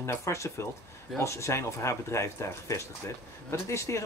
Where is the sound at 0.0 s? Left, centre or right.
Left.